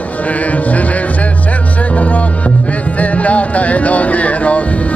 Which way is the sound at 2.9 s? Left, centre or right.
Left.